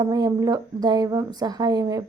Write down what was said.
సమయంలో దైవం సహాయం.